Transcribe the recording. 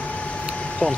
Sånn.